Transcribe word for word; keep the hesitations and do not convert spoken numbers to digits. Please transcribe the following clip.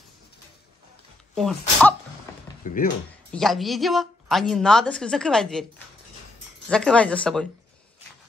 Он. Оп! Ты видела? Я видела. А не надо. Закрывай дверь. Закрывай за собой.